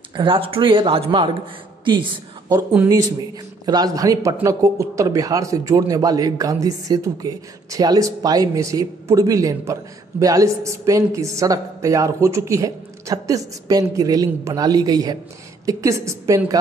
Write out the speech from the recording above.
राष्ट्रीय राजमार्ग 30 और 19 में राजधानी पटना को उत्तर बिहार से जोड़ने वाले गांधी सेतु के 46 पाए में से पूर्वी लेन पर 42 स्पेन की सड़क तैयार हो चुकी है। 36 स्पेन की रेलिंग बना ली गई है। 21 स्पेन का।